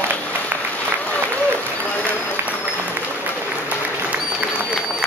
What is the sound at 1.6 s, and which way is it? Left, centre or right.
Applause, left.